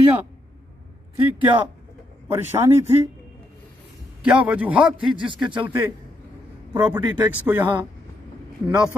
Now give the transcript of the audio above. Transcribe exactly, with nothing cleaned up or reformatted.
थी, क्या परेशानी थी, क्या वजूहात थी जिसके चलते प्रॉपर्टी टैक्स को यहाँ नाफिज।